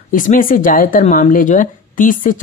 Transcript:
इसमें से ज़्यादातर मामले जो है 30 से